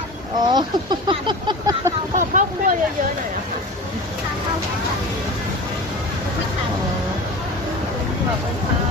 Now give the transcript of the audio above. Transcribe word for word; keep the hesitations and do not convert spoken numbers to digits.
อ๋อ ขอข้าวคั่วเยอะๆหน่อยนะคะ อ๋อ ขอบคุณค่ะ